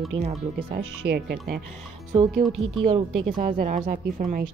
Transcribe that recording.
Routine आप लोगों के साथ शेयर करते हैं। सो के उठी थी और उठते के साथ ज़रार साहब की फरमाइश।